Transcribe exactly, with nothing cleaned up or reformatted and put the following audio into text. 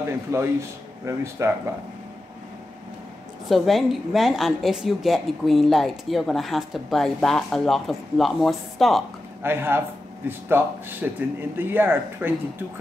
Employees when we start back. So when, when and if you get the green light, you're gonna have to buy back a lot of lot more stock. I have the stock sitting in the yard, twenty-two.